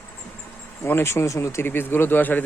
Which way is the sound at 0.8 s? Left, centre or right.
Left.